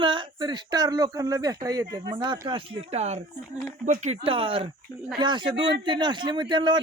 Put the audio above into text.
ना तरी स्टार लोकांना भेटा येतात. मग आका असले स्टार, बकी स्टार, हे असे दोन तीन असले मग त्यांना.